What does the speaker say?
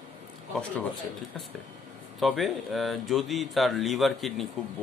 কষ্ট হচ্ছে, ঠিক আছে। তবে যদি তার লিভার কিডনি খুব